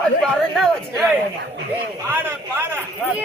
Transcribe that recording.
என்ன வச்சுக்கிறாங்க? பாட பாட.